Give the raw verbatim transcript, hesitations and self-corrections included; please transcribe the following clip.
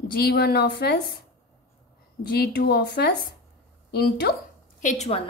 G one of S, G two of S into H one.